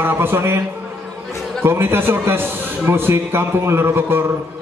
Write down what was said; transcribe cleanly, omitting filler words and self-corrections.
Para personil Komunitas Orkes Musik Kampung Lerobokor.